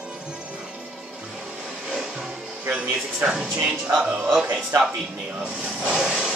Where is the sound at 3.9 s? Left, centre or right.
Centre.